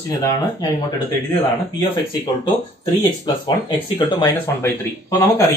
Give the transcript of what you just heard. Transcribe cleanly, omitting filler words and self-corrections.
ഇതാണ് ഞാൻ ഇങ്ങോട്ട് എടുത്ത് എഴുതിയതാണ്. P of x equal to 3x plus 1, x equal to -1 by 3. അപ്പൊ നമുക്കറിയാം.